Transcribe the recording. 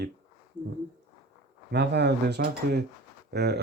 Na dha deja te.